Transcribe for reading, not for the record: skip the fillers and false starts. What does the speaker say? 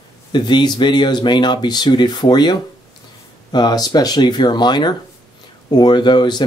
These videos may not be suited for you, especially if you're a minor or those that